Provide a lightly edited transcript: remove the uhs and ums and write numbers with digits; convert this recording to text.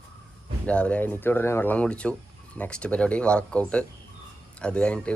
രാവിലെ എണീറ്റ് ഉടനെ വെള്ളം കുടിച്ചു. നെക്സ്റ്റ് പരിപാടി വർക്കൗട്ട്. അത് കഴിഞ്ഞിട്ട്.